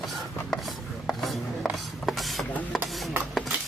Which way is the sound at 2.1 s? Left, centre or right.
Centre.